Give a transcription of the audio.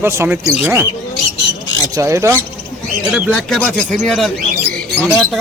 সমেত কিন্তু। হ্যাঁ, আচ্ছা, এটা? এটা ব্ল্যাক ক্যাপ আছে, সেমি অ্যাডাল্ট, 8,000 টাকা।